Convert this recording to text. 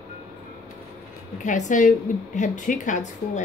Okay, so we had two cards fall